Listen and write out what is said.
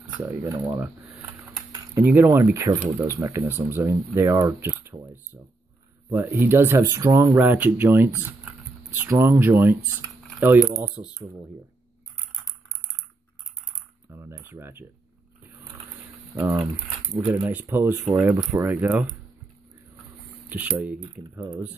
So you're going to want to, and you're going to want to be careful with those mechanisms. I mean, they are just toys. So, but he does have strong ratchet joints, strong joints. Oh, you'll also swivel here on a nice ratchet. We'll get a nice pose for you before I go to show you he can pose.